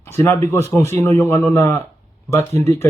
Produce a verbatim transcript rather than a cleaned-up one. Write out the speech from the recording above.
Sinabi ko kung sino yung ano na ba't hindi kayo.